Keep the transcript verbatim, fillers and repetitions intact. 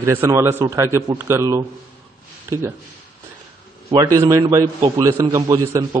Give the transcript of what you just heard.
Regression वाला से उठा के पुट कर लो, ठीक है। What is meant by population composition?